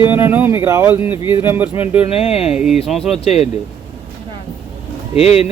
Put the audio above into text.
దీవెనను మీకు రావాల్సింది ఫీజు రింబర్స్మెంట్ని ఈ సంవత్సరం వచ్చేయండి. ఏ.